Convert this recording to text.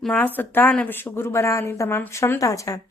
મહાસત્તા અને વિશ્વગુરુ બનાવવાની તમામ ક્ષમતા છે.